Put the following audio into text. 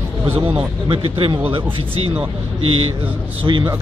Безумовно, ми підтримували офіційно і своїми.